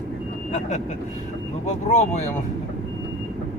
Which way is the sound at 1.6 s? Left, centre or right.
Left.